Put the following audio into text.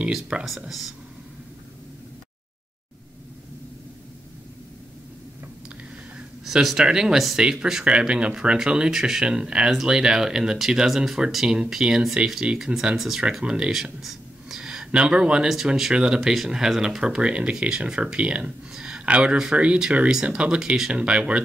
Use process. So starting with safe prescribing of parenteral nutrition as laid out in the 2014 PN Safety Consensus Recommendations. Number one is to ensure that a patient has an appropriate indication for PN. I would refer you to a recent publication by Wirth.